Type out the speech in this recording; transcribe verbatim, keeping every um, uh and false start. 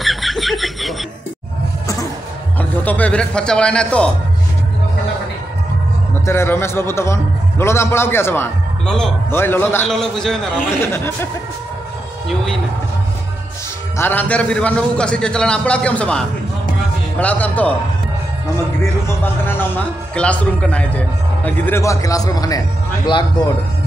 और जोतो पे बेरेद फर्चा बड़ायना तो नते रे रमेश बाबू तबन लोलो दाम पड़ाव किया से बांग? लोलो होय लोलो दा लोलो बुझाव ना रामा ᱧᱩᱭना। और हानते रे बीरभान बाबू का से चलाना पड़ाव कियाम से बांग? पड़ाव काम तो नमा ग्रीन रूम बांग कना नमा क्लासरूम कना एते गिदरे को क्लासरूम हने ब्लैक बोर्ड।